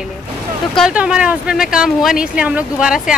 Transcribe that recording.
तो कल तो हमारे हॉस्पिटल में काम हुआ नहीं, इसलिए हम लोग दोबारा से।